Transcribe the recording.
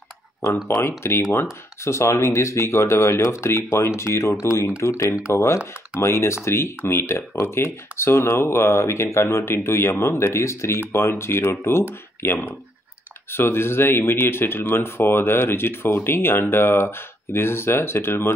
1.31. So solving this, we got the value of 3.02 into 10 power minus 3 meter. Okay, so now we can convert into mm, that is 3.02 mm. So this is the immediate settlement for the rigid footing, and this is the settlement.